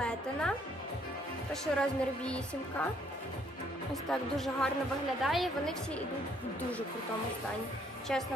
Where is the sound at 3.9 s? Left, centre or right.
Centre.